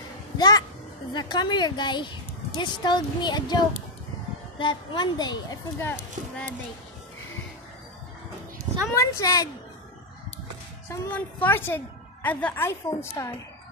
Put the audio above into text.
That the camera guy just told me a joke that one day, I forgot that day. Someone said, someone farted at the iPhone store.